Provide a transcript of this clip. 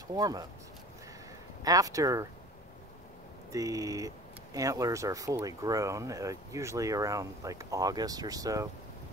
Hormones. After the antlers are fully grown, usually around like August or so,